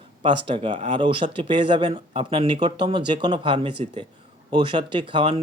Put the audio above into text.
5 টাকা। আর ঔষধটি পেয়ে যাবেন আপনার নিকটতম যে কোনো ফার্মেসিতে। ঔষধটি খাওয়ার।